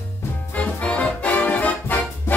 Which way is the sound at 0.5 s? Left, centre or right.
Left.